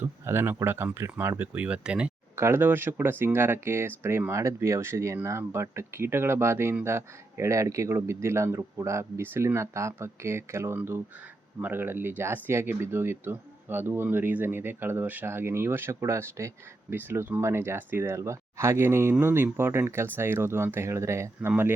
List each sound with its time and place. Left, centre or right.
0.0 s speech: right
1.5 s speech: centre
2.3 s speech: right
16.9 s speech: right
18.1 s speech: right